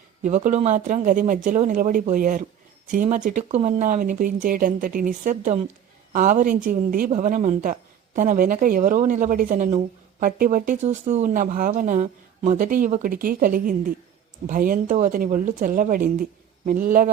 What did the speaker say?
యువకులు మాత్రం గది మధ్యలో నిలబడిపోయారు. చీమ చిటుక్కుమన్నా వినిపించేటంతటి నిశ్శబ్దం ఆవరించి ఉంది భవనమంతా. తన వెనక ఎవరో నిలబడి తనను పట్టి పట్టి చూస్తూ ఉన్న భావన మొదటి యువకుడికి కలిగింది. భయంతో అతని ఒళ్ళు చల్లబడింది. మెల్లగా.